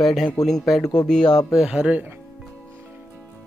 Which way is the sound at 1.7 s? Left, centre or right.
Centre.